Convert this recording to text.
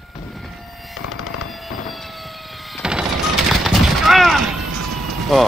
Oh.